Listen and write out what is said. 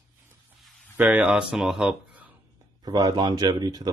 Very awesome. Will help provide longevity to the